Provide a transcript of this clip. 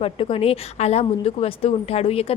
పట్టుకొని అలా ముందుకు వస్తూ ఉంటాడు. ఇక.